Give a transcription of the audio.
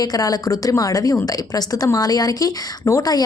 ఎకరాల కృత్రిమ అడవి ఉంది. ప్రస్తుతం ఆలయానికి 150